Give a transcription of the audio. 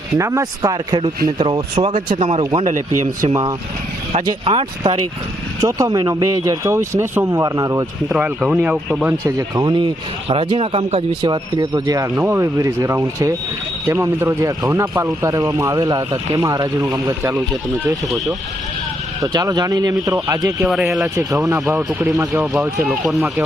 નમસ્કાર ખેડૂત મિત્રો, સ્વાગત છે તમારું ગોંડલ એપીએમસીમાં. આજે 8 તારીખ, ચોથો મહિનો 2024ને સોમવારના રોજ. મિત્રો, હાલ ઘઉંની આવક તો બંધ છે. જે ઘઉંની હરાજીના કામકાજ વિશે વાત કરીએ તો જે આ નવો બ્રિજ ગ્રાઉન્ડ છે તેમાં મિત્રો, જે આ ઘઉંના પાલ ઉતારવામાં આવેલા હતા તેમાં હરાજીનું કામકાજ ચાલુ છે, તમે જોઈ શકો છો. તો ચાલો જાણી લઈએ મિત્રો, આજે કેવા રહેલા છે ઘઉંના ભાવ, ટુકડીમાં કેવા ભાવ છે, લોકોનમાં કેવા.